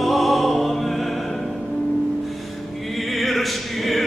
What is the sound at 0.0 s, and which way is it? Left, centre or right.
Music, centre.